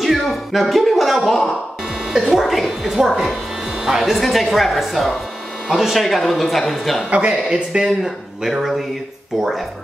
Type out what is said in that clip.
You. Now give me what I want. It's working, it's working. All right, this is gonna take forever, so I'll just show you guys what it looks like when it's done. Okay, it's been literally forever.